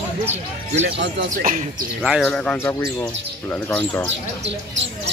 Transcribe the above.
Golek kanca sik iki. Lah ya lek kanca kuwi kok, golek kanca.